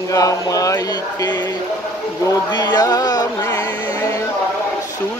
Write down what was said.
माई के गोदिया में।